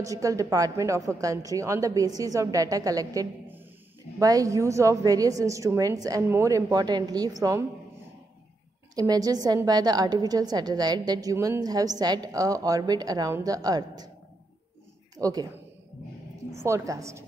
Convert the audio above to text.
Department of a country on the basis of data collected by use of various instruments and more importantly from images sent by the artificial satellite that humans have set a orbit around the earth. Okay, forecast.